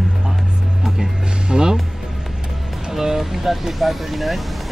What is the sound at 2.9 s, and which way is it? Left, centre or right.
Speech, centre.